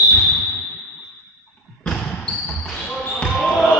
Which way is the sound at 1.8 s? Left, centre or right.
Centre.